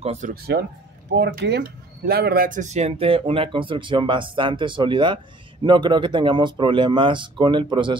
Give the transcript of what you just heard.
Construcción, porque la verdad se siente una construcción bastante sólida. No creo que tengamos problemas con el proceso.